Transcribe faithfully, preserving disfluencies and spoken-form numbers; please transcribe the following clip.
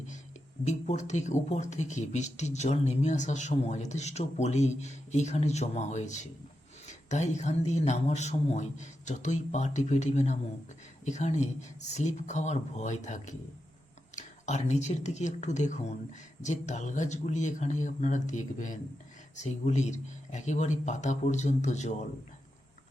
উপর থেকে উপর থেকে বৃষ্টির জল নেমে আসার সময় যথেষ্ট পলি এইখানে জমা হয়েছে। তাই এখান দিয়ে নামার সময় যতই পা টিপে টিপে নামুক, এখানে স্লিপ খাওয়ার ভয় থাকে। আর নিচের দিকে একটু দেখুন, যে তালগাছগুলি এখানে আপনারা দেখবেন, সেইগুলির একেবারে পাতা পর্যন্ত জল।